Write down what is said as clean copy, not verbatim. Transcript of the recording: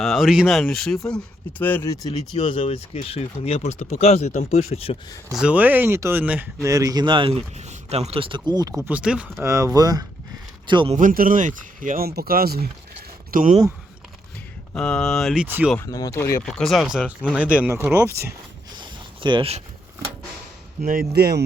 Оригінальний шифен, підтверджується литьё, заводський шифен. Я просто показую, там пишуть, що зелені, то не оригінальні. Там хтось таку утку пустив в інтернеті. Я вам показую. Тому литьё на моторі я показав, зараз ми знайдемо на коробці. Теж. Знайдемо.